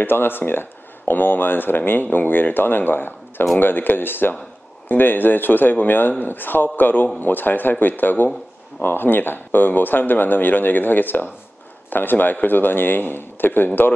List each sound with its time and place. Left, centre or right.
0.0 s speech: left